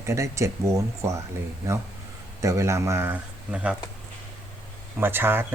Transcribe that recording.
ก็ได้ 7 โวลต์กว่าเลยเนาะแต่เวลามานะครับ มาชาร์จ